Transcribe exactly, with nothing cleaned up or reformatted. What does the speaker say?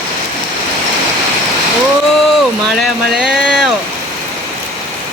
โอ้ มาแล้วมาแล้ว